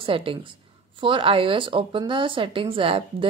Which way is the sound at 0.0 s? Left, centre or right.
Right.